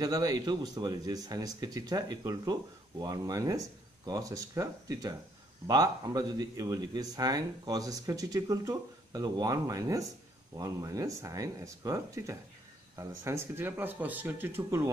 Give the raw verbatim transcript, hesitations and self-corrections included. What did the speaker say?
এটা দ্বারা এটাও বুঝতে পারি যে sine square theta equal to one minus cos square theta বা আমরা যদি এবার লিখি sine cos square theta equal to তাহলে one minus one minus sine square theta তাহলে sine square theta plus cos square theta equal.